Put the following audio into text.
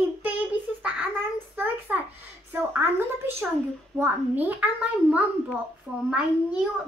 Baby sister, and I'm so excited. So I'm gonna be showing you what me and my mum bought for my new